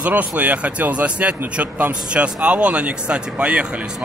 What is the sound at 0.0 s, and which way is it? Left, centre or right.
Speech, right.